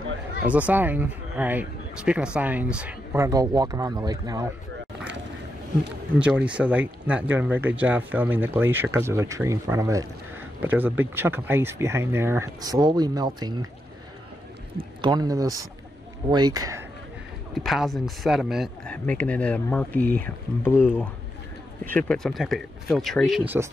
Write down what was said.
There's a sign. All right, speaking of signs, we're gonna go walk around the lake now. Jody says I'm not doing a very good job filming the glacier because there's a tree in front of it. But there's a big chunk of ice behind there, slowly melting, going into this lake, depositing sediment, making it a murky blue. They should put some type of filtration system.